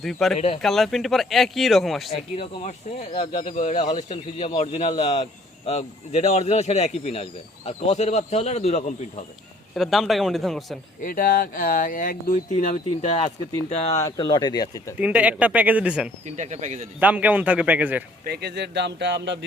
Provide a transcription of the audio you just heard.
দুই পারে colour print পার একই রকম আসছে। একই রকম আসছে, যাতে এটা Holstein Friesian original, যেটা অরিজিনাল সেটা একই প্রিন্ট আসবে, আর ক্রসের বাচ্চা হলে এটা দুই রকম প্রিন্ট হবে। এটার দামটা কেমন নির্ধারণ করছেন? এটা 1 2 3, আমি তিনটা আজকে তিনটা একটা লটে দিয়ে যাচ্ছি। তিনটা একটা প্যাকেজে দিছেন? তিনটা একটা প্যাকেজে দিচ্ছি। দাম কেমন থাকবে প্যাকেজের? প্যাকেজের দামটা আমরা।